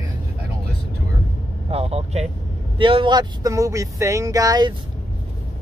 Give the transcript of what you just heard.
I don't listen to her. Oh, okay. Do you ever watch the movie Sing, guys?